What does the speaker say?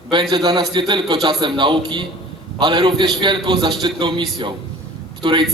Będzie dla nas nie tylko czasem nauki, ale również wielką, zaszczytną misją, której